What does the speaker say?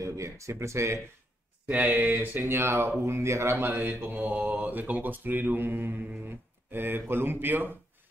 Bien, siempre se enseña un diagrama de cómo construir un columpio.